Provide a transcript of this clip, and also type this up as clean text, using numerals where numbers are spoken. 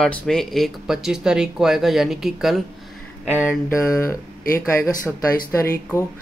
Parts में, एक 25 तारीख को आएगा यानी कि कल, एंड एक आएगा 27 तारीख को।